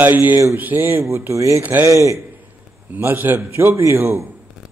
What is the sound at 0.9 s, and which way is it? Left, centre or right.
Speech, right.